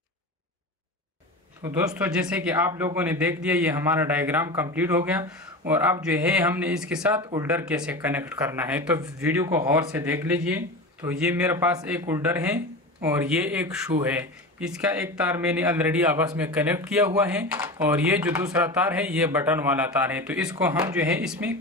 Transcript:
तो दोस्तों जैसे कि आप लोगों ने देख लिया, ये हमारा डायग्राम कंप्लीट हो गया। और अब जो है हमने इसके साथ होल्डर कैसे कनेक्ट करना है, तो वीडियो को गौर से देख लीजिए। तो ये मेरे पास एक होल्डर है और ये एक शू है। इसका एक तार मैंने ऑलरेडी आपस में कनेक्ट किया हुआ है और ये जो दूसरा तार है ये बटन वाला तार है, तो इसको हम जो है इसमें।